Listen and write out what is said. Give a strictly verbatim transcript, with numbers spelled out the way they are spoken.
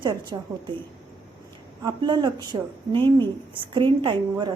चर्चा होते. आपलं लक्ष नेहमी स्क्रीन टाईमवर.